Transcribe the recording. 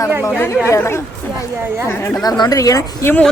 നടന്നുകൊണ്ടിരിക്കുകയാണ്. ഈ മൂന്ന്.